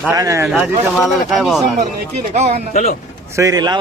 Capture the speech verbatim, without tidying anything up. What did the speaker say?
काय नाही, नाही. भाजीच्या मालाला काय भाव लागला? चलो. सोयरी लावा.